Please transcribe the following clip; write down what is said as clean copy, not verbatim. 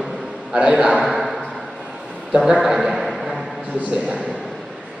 Ở đây là trong các bài giảng chia sẻ.